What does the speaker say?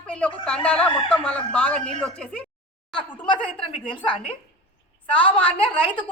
పెళ్ళి ఒక తండాల మొత్తం వాళ్ళకి బాగా నీళ్ళు వచ్చేసి, వాళ్ళ కుటుంబ చరిత్ర మీకు తెలుసా అండి? సామాన్య రైతు.